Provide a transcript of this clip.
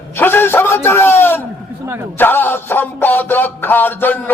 সুশীল সমাজ জানেন, যারা সম্পদ রক্ষার জন্য।